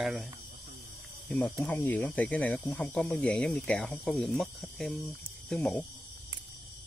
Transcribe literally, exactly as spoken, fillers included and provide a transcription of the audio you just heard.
Rồi, nhưng mà cũng không nhiều lắm, thì cái này nó cũng không có dạng giống như cạo, không có bị mất hết cái cái mũ.